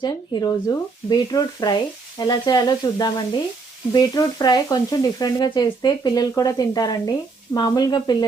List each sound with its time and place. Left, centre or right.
0.0 s speech: centre